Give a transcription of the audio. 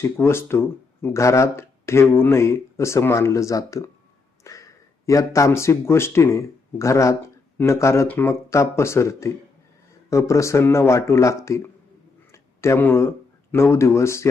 वस्तू घरात ठेवू नये असं मानलं जातं. या तामसिक गोष्टीने घरात नकारात्मकता पसरते, अप्रसन्न वाटू लागते. त्यामुळं 9 दिवस.